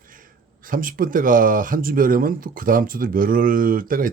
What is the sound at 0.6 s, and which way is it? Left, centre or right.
Speech, right.